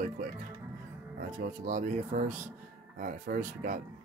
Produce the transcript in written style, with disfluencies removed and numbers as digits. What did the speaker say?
Quick. Alright, let's go to the lobby here first. Alright, first we got